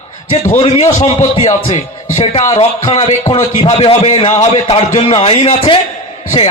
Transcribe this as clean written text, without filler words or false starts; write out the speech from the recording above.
যে ধর্মীয় সম্পত্তি আছে সেটা রক্ষণাবেক্ষণ কিভাবে হবে না হবে তার জন্য আইন আছে। সে।